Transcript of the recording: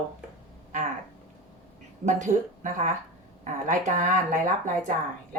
บันทึกนะคะ รายการรายรับรายจ่าย